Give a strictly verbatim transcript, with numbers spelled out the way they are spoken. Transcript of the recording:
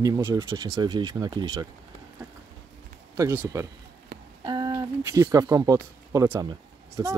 Mimo że już wcześniej sobie wzięliśmy na kieliszek. Tak. Także super. E, więc Śliwka w kompot polecamy. Zdecydowanie.